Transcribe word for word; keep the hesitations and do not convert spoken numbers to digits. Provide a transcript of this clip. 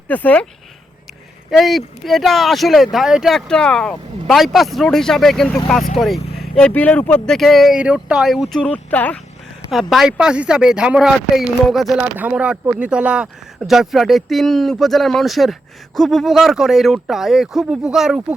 লাগতেছে। এই এটা আসলে ধা- এটা একটা বাইপাস রোড হিসাবে কিন্তু কাজ করে। এই বিলের উপর দেখে এই রোডটা, এই উঁচু রোডটা বাইপাস হিসাবে ধামইরহাট, এই নওগাঁ জেলার ধামইরহাট, পত্নীতলা, জয়পুরহাট, এই তিন উপজেলার মানুষের খুব উপকার করে এই রোডটা। এই খুব উপকার।